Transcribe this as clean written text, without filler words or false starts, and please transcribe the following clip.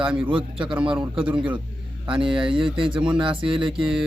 आम्ही रोज चक्कर मारून कदरून गेलो आणि त्यांचं म्हणणं असं येईल की.